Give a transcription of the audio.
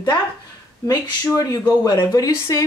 Tap. Make sure you go wherever you see.